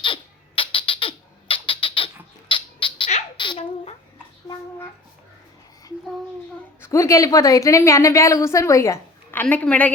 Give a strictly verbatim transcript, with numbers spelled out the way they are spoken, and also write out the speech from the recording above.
స్కూల్కి వెళ్ళిపోతావు ఇట్లనే మీ అన్న బ్యాగులు కూర్చొని పోయిగా అన్నకి మెడ.